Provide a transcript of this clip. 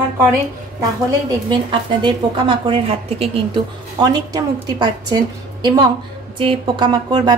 করেন তাহলেই দেখবেন আপনাদের পোকামাকড়ের হাত থেকে কিন্তু অনেকটা মুক্তি পাচ্ছেন এবং যে পোকামাকড় বা